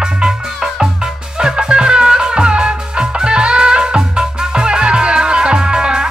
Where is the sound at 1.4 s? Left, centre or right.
Right.